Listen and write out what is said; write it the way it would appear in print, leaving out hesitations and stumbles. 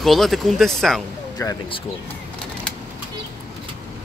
Escola de Condução, driving school.